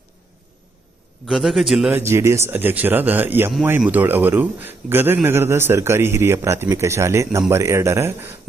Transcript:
ಗದಗ ಜಿಲ್ಲಾ ಜೆಡಿಎಸ್ ಅಧ್ಯಕ್ಷರಾದ MY Mudhol ಅವರು ಗದಗ ನಗರದ ಸರ್ಕಾರಿ ಹಿರಿಯ ಪ್ರಾಥಮಿಕ ಶಾಲೆ ನಂಬರ್ 2ರ.